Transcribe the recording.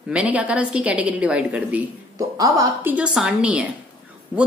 मैंने क्या करा, इसकी कैटेगरी डिवाइड कर दी। तो अब आपकी जो सारणी है वो